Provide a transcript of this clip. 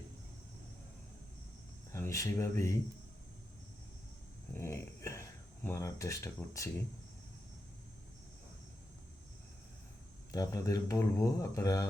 আমি সেভাবেই মারার চেষ্টা করছি। তো আপনাদের বলবো, আপনারা।